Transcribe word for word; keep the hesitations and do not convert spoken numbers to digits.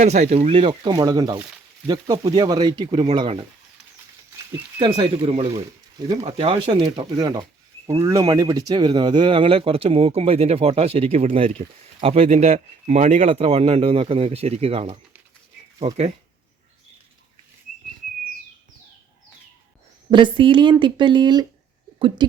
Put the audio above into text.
ആയിട്ട് ഉള്ളിലൊക്കെ മുളകുണ്ടാവും. ഇതൊക്കെ പുതിയ വെറൈറ്റി കുരുമുളകാണ്. തിക്കൻസായിട്ട് കുരുമുളക് വരും. ഇതും അത്യാവശ്യം നീട്ടം. ഇത് കണ്ടോ, ഫുള്ള് മണി പിടിച്ച് വരുന്നത്. അത് ഞങ്ങൾ കുറച്ച് മൂക്കുമ്പോൾ ഇതിന്റെ ഫോട്ടോ ശരിക്കും വിടുന്നതായിരിക്കും. അപ്പോൾ ഇതിന്റെ മണികൾ എത്ര വണ്ണം ഉണ്ടെന്നൊക്കെ നിങ്ങൾക്ക് ശരിക്കും കാണാം. ഓക്കെ. ബ്രസീലിയൻ തിപ്പല്ലിയിൽ കുറ്റി.